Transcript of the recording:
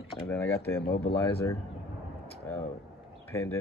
And then I got the immobilizer pendant.